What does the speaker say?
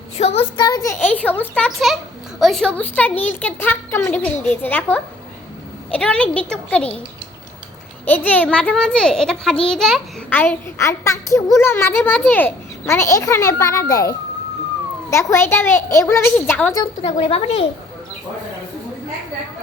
সবুজটা হচ্ছে, এই সবুজটা আছে, ওই সবুজটা নীলকে ধাক্কা মেরে ফেলে দিয়েছে। দেখো, এটা অনেক বিতর্ককারী। এই যে মাঝে মাঝে এটা ফাটিয়ে দেয়, আর আর পাখিগুলো মাঝে মাঝে মানে এখানে পাড়া দেয়। দেখো, এটা এগুলো বেশি জ্বালা যন্ত্রণা করে, বাবারে।